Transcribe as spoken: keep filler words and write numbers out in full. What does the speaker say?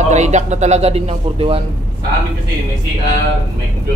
Dry dock na talaga din ng forty-one. Sa amin kasi may C R, may computer.